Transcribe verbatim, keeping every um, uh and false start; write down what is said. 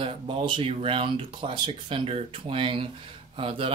That ballsy round classic Fender twang uh, that.